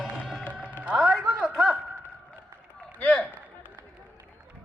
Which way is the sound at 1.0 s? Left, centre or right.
Centre.